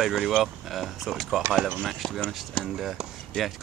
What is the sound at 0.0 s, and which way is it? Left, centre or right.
Speech, centre.